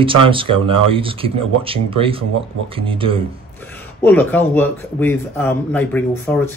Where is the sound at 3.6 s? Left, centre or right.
Centre.